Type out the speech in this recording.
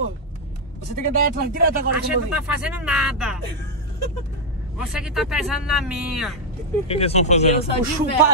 Você tem que andar atrás direto agora. A gente não tá fazendo nada. Você que tá pesando na minha. O que que eles estão fazendo? O chupa.